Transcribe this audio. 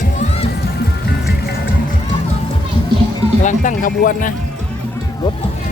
กำลังตั้งขบวนนะ รถ